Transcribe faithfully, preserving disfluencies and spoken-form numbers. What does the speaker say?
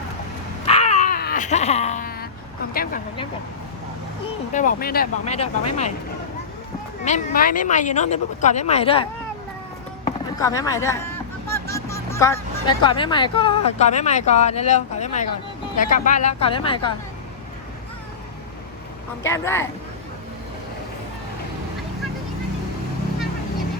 อ้า หอมแก้มก่อนหอมแก้มก่อน อืมไปบอกแม่ด้วยบอกแม่ด้วยบอกแม่ใหม่ แม่ไม่แม่ใหม่อยู่โน่นไปกอดแม่ใหม่ด้วย ไปกอดแม่ใหม่ด้วย กอดไปกอดแม่ใหม่ก่อนกอดแม่ใหม่ก่อนเร็วๆกอดแม่ใหม่ก่อนเดี๋ยวกลับบ้านแล้วกอดแม่ใหม่ก่อน หอมแก้มด้วย